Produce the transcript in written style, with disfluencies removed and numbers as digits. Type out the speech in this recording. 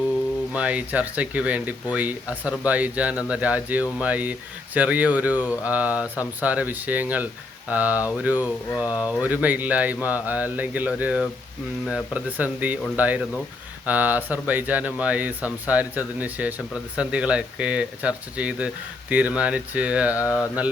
മായി ചർച്ചയ്ക്ക് വേണ്ടി പോയി. അസർബൈജാൻ എന്ന രാജ്യവുമായി ചെറിയ ഒരു സംസാര വിഷയങ്ങൾ, ഒരു ഒരുമയില്ലായ്മ അല്ലെങ്കിൽ ഒരു പ്രതിസന്ധി ഉണ്ടായിരുന്നു. അസർബൈജാനുമായി സംസാരിച്ചതിന് ശേഷം പ്രതിസന്ധികളൊക്കെ ചർച്ച ചെയ്ത് തീരുമാനിച്ച് നല്ല.